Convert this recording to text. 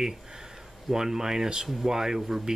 1 minus y over b.